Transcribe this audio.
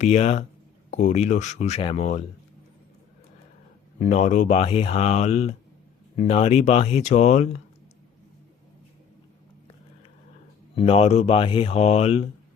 পিয়া করিল সুশ্যামল। নরবাহে হাল নারী বাহে জল, নরবাহে হল।